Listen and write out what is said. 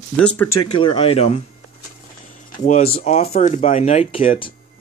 This particular item was offered by Nitekit.